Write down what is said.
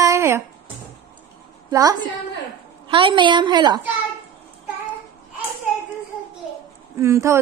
ꯍꯥꯏꯌꯣ꯫ ꯂꯥꯛꯑꯣ꯫ ꯍꯥꯏ ꯃꯌꯥꯝ ꯍꯥꯏ ꯂꯥꯛꯑꯣ꯫ ꯊꯛꯑꯣ꯫